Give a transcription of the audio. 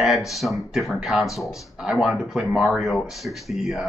Had some different consoles. I wanted to play Mario 60.